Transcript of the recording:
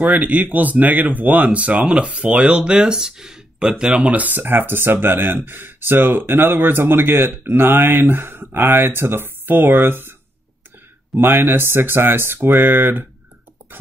Squared equals negative 1. So I'm going to FOIL this, but then I'm going to have to sub that in. So in other words, I'm going to get 9i to the fourth minus 6i squared.